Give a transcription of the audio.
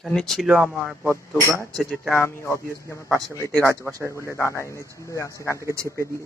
এখানে ছিল আমার পদ্ম গাছ, যেটা আমি অবভিয়াসলি আমার পাশের বাড়িতে গাছ বসাই বলে দানা এনেছিল, সেখান থেকে ছেপে দিয়ে।